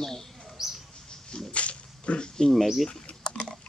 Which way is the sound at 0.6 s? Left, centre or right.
Centre.